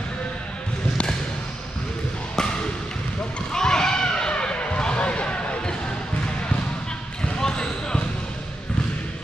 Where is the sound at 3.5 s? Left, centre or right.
Centre.